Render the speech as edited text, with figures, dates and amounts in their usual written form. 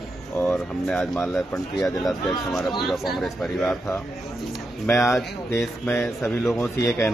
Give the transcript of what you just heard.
और हमने आज माल्यार्पण किया। जिलाध्यक्ष हमारा पूरा कांग्रेस परिवार था। मैं आज देश में सभी लोगों से ये कहना।